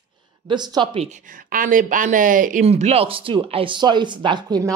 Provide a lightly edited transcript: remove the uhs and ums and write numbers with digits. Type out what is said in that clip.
this topic, and in blogs too. I saw it that Queen.